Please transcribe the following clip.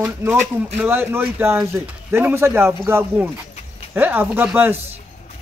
N'oyita nze. Nze ndi musajja avuga gundi. Avuga basi.